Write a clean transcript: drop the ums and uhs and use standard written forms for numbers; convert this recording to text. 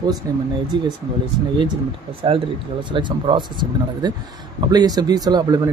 Post name என்ன, education qualification, age limit, salary, selection process எப்படி நடக்குது, அப்ளிகேஷன் fees எல்லாம் அப்ளை பண்ணி.